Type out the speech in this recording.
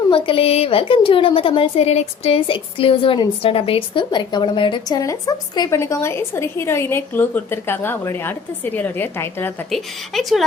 மக்களே, welcome to நம்ம Tamil serial express. Exclusive and instant அப்டேட்ஸ்க்கு மறக்காம நம்ம யூடியூப் சேனலை சப்ஸ்கிரைப் பண்ணிக்கோங்க. எஸ், ஒரு ஹீரோயினே க்ளூ கொடுத்துருக்காங்க அவங்களுடைய அடுத்த சீரியலுடைய டைட்டிலை பற்றி. ஆக்சுவலாக.